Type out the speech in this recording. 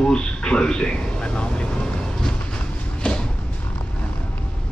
Closing. मैं नाम लिखूँ।